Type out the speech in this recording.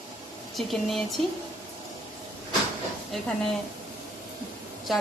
Chicken নিয়েছি। এখানে।